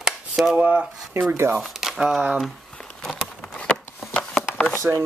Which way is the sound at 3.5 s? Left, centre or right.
Centre.